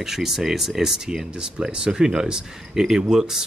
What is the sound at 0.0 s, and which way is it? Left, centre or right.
Speech, centre.